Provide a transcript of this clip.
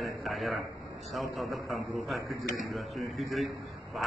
Inay taageeraan, sababtoo dalkan duruufaha ka jiray iyo dhibaatooyin ka jiray.